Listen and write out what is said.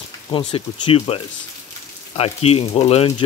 Consecutivas aqui em Rolândia.